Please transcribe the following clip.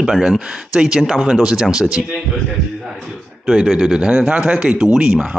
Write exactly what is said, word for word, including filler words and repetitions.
本人这一间大部分都是这样设计。这间隔起来其实它还是有采光。对对对对对，它它它可以独立嘛哈。